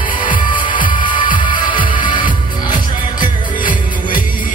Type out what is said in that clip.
I try carrying the weight.